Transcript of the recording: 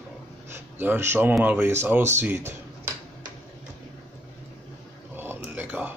Dann schauen wir mal, wie es aussieht. Oh, lecker.